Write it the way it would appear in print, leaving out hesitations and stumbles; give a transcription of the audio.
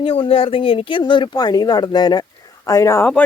കുന്നായിരുന്നെങ്കിൽ എനിക്ക് ഇന്നൊരു പണി നടന്നേനെ. അതിനാ പണി.